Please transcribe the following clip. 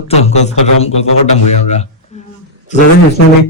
তো গল্প করতাম, গল্প করতাম হই আমরা। শেষ না?